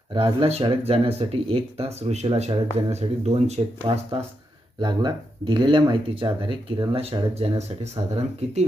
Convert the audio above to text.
राजला शाळेत जाण्यासाठी 1 तास, ऋषीला शाळेत जाण्यासाठी 2/5 तास लागला. दिलेल्या माहितीच्या आधारे किरणला शाळेत जाण्यासाठी साधारण किती